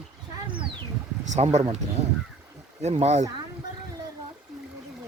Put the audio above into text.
ಸಾರು ಮಾಡ್ತೀವಿ. ಸಾಂಬಾರು ಮಾಡ್ತೀರಾ? ಏನು? ಸಾಂಬಾರು.